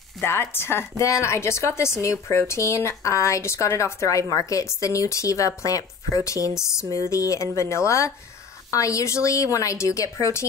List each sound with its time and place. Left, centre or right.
0.2 s a woman's voice: left